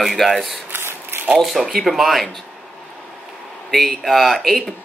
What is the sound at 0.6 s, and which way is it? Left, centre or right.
Shuffling cards, right.